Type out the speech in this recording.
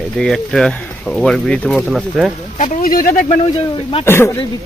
এদিকে একটা ওভারব্রিজের মতন আছে। তারপর ওই যে ওইটা দেখবেন, ওই যে ওই মাঠের।